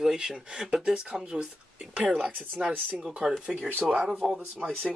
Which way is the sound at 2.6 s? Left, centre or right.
Right.